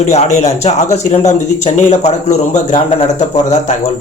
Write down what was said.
Audio launch August 2ஆம் தேதி சென்னையில் படக்குழு ரொம்ப கிராண்டாக நடத்த போறதா தகவல்.